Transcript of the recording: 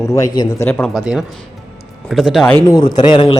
உருவாக்கிய இந்த திரைப்படம் பார்த்திங்கன்னா கிட்டத்தட்ட 500 திரையரங்கில்.